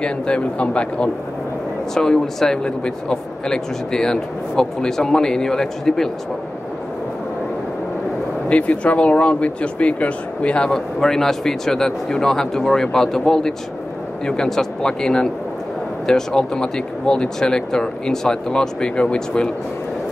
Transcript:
Again, they will come back on. So you will save a little bit of electricity and hopefully some money in your electricity bill as well. If you travel around with your speakers, we have a very nice feature that you don't have to worry about the voltage. You can just plug in and there's automatic voltage selector inside the loudspeaker which will